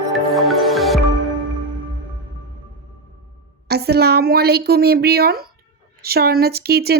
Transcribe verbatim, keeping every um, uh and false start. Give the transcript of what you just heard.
আসসালামু আলাইকুম everyone, স্বর্ণাজ kitchen.